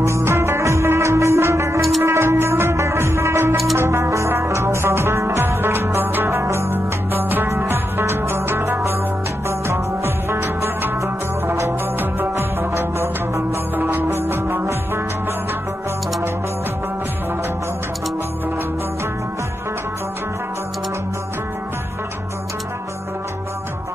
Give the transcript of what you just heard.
(no speech)